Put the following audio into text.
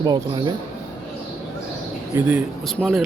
ஊற்றுனாங்க. இது உஸ்மானிய.